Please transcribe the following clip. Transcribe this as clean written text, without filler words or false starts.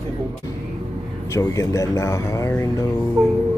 Joey getting that now hiring though.